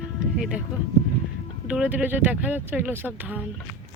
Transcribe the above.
এই দেখো দূরে দূরে যে দেখা যাচ্ছে এগুলো সব ধান।